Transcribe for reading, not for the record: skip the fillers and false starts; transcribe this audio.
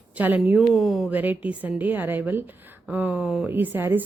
చాలా new varieties అండి arrival. ఈ శారీస్.